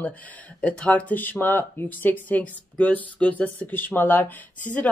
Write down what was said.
Tartışma, yüksek ses, göz göze sıkışmalar sizi